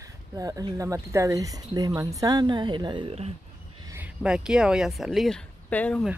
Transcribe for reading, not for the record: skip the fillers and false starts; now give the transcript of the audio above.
La matita de manzana y la de durazno. Va, aquí ya voy a salir, pero me